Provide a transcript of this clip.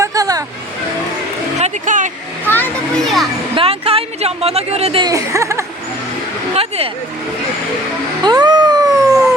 Bakalım. Hadi kay. Hadi buraya. Ben kaymayacağım, bana göre değil. Hadi. Huu.